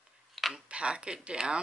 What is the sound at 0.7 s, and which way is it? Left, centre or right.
Speech, right.